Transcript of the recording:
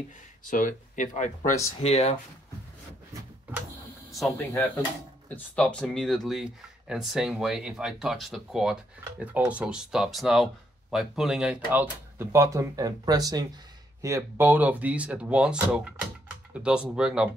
So if I press here, something happens, it stops immediately. And same way, if I touch the cord, it also stops. Now, by pulling it out the bottom and pressing here both of these at once, so it doesn't work. Now.